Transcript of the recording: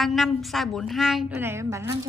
5 size 42, đôi này em bán 500.